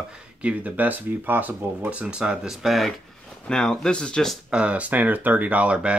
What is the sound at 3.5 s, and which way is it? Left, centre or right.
Speech, centre.